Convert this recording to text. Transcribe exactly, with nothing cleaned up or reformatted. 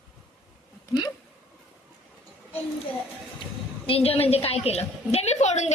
Enjoy म्हणजे काय केलं? दे, मी फोडून.